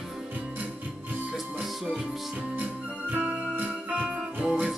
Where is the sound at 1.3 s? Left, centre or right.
Centre.